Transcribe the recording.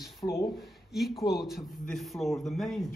Floor equal to the floor of the main.